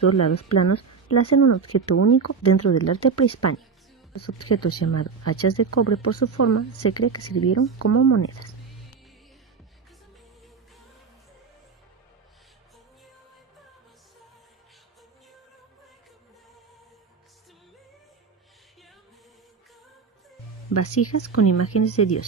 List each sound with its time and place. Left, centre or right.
0.5 s speech: left
20.7 s speech: left